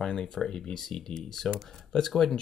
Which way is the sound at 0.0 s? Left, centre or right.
Left.